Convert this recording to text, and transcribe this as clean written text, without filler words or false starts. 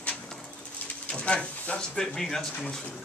Okay, that's a bit mean asking us for the